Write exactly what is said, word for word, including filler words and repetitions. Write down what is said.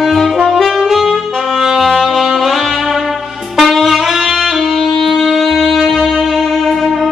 (no speech)